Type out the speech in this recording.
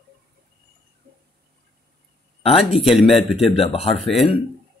عندي كلمات بتبدأ بحرف N.